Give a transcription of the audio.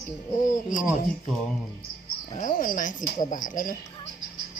อยู่โอ้ คือฮอด 12 เอ้า มันมา 10 กว่าบาทแล้วเนาะ